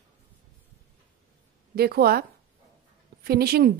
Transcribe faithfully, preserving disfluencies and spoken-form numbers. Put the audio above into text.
देखो आप, फिनिशिंग।